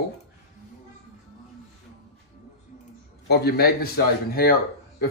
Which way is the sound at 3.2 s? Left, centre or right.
Left.